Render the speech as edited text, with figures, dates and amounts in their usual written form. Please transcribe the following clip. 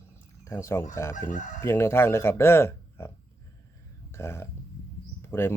ทางช่องก็เป็นเพียงแนวทางนะครับ เด้อครับ ก็ ผู้ใด